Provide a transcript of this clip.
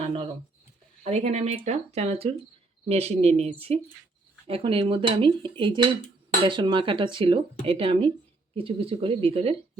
নরম। আর এখানে আমি একটা চানাচুর মেশিন নিয়ে নিয়েছি। এখন এর মধ্যে আমি এই যে বেসন মাখাটা ছিল এটা আমি কিছু কিছু করে ভিতরে।